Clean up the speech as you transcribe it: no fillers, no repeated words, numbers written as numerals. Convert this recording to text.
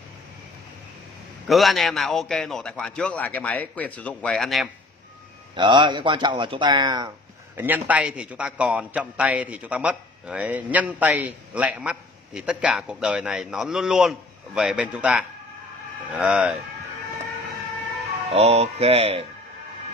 Cứ anh em nào ok nổ tài khoản trước là cái máy quyền sử dụng về anh em. Đó, cái quan trọng là chúng ta nhanh tay thì chúng ta còn, chậm tay thì chúng ta mất. Đấy, nhanh tay lẹ mắt thì tất cả cuộc đời này nó luôn luôn về bên chúng ta. Đấy. Ok.